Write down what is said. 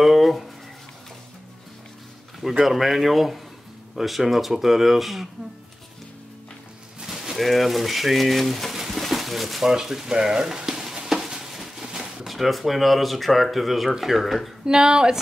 So we've got a manual. I assume that's what that is. And the machine in a plastic bag. It's definitely not as attractive as our Keurig. No, it's